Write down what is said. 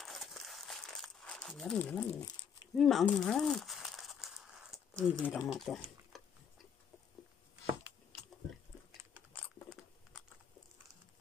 Yummy, yummy. Maanghang. Hindi lang ito.